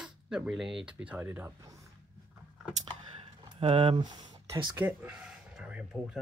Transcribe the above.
that really need to be tidied up. Test kit, very important.